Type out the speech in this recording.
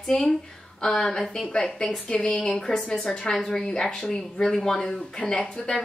I think like Thanksgiving and Christmas are times where you actually really want to connect with